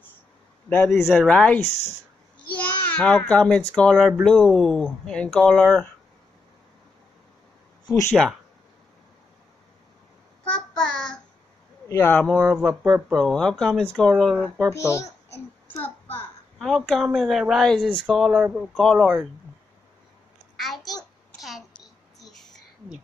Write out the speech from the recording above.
That is a rice. Yeah. How come it's color blue and color fuchsia? Purple. Yeah, more of a purple. How come it's color purple? Pink and purple. How come the rice is colored? I think can eat this. You